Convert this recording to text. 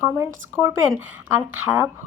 Comments করবেন, আর খারাপ।